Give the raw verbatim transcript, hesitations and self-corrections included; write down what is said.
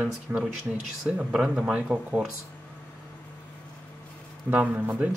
Женские наручные часы от бренда Michael Kors. Данная модель.